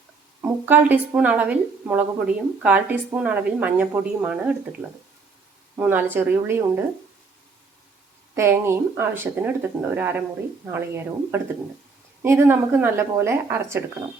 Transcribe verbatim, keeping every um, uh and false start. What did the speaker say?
മുക്കാൽ ടീസ്പൂൺ അളവിൽ മുളക് പൊടിയും കാൽ ടീസ്പൂൺ അളവിൽ മഞ്ഞൾപ്പൊടിയുമാണ് എടുത്തിട്ടുള്ളത്. മൂന്നാല് ചെറിയുള്ളിയുണ്ട്. തേങ്ങയും ആവശ്യത്തിന് എടുത്തിട്ടുണ്ട്. ഒരു അരമുറി നാളികേരവും എടുത്തിട്ടുണ്ട്. ഇനി ഇത് നമുക്ക് നല്ലപോലെ അരച്ചെടുക്കണം.